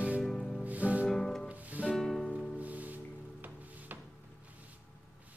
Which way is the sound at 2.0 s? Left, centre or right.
Centre.